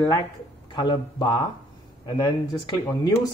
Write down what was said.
Black color bar, and then just click on new.